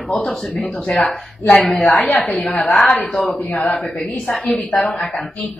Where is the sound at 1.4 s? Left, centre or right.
Left.